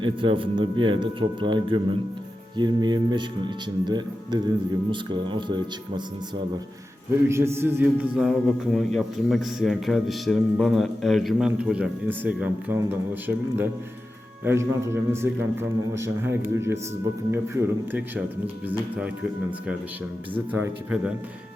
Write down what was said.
Etrafında bir yerde toprağa gömün. 20-25 gün içinde dediğiniz gibi muskaların ortaya çıkmasını sağlar. Ve ücretsiz yıldızname bakımı yaptırmak isteyen kardeşlerim bana Ercüment Hocam Instagram kanalından ulaşabilirler. Ercüment Hocam Instagram kanalına ulaşan herkese ücretsiz bakım yapıyorum. Tek şartımız bizi takip etmeniz kardeşlerim. Bizi takip eden